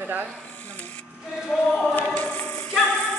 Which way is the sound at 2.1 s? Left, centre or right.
Left.